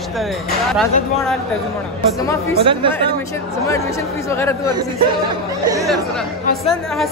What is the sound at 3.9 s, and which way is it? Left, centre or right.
Speech, centre.